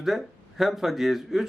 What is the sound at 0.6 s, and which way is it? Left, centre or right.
Speech, centre.